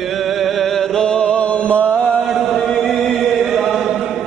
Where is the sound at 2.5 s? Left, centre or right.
Centre.